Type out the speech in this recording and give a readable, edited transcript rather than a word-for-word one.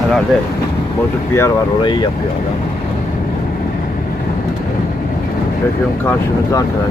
Herhalde bozuk bir yer var, orayı yapıyor adam. Döküm karşımızda arkadaşlar.